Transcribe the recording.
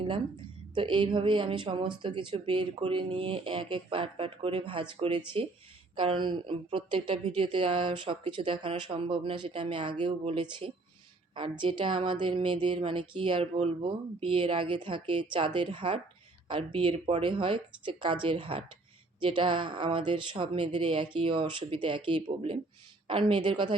নিলাম। তো এইভাবেই আমি সমস্ত কিছু বের করে নিয়ে এক এক পার্ট পার্ট করে ভাঁজ করেছি, কারণ প্রত্যেকটা ভিডিওতে সব কিছু দেখানো সম্ভব না, সেটা আমি আগেও বলেছি। আর যেটা আমাদের মেয়েদের মানে কি আর বলবো, বিয়ের আগে থাকে চাঁদের হাট আর বিয়ের পরে হয় কাজের হাট, যেটা আমাদের সব মেয়েদেরই একই অসুবিধা, একই প্রবলেম। আর মেয়েদের কথা।